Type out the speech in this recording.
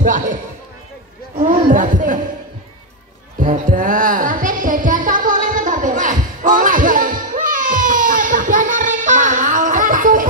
Oh, Mbak Pir. Dada. Mbak Pir dada tok oleh to, Mbak Pir? Oleh. Weh, perdana rekor. Malah. Langsung.